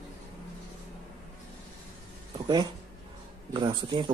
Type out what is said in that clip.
Oke, grafiknya.